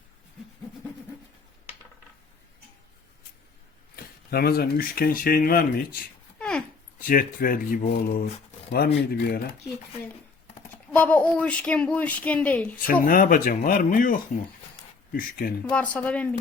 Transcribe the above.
Ramazan, üçgen şeyin var mı hiç? Cetvel gibi olur. Var mıydı bir ara? Cetvel. Baba, o üçgen bu üçgen değil. Sen ne yapacaksın? Var mı yok mu? Üçgenin. Varsa da ben bilmiyorum.